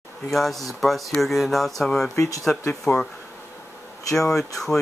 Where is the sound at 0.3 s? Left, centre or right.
Centre.